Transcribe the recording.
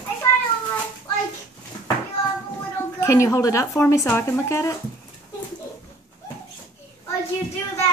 I thought it was like you have a little gun. Can you hold it up for me so I can look at it? Like you do that.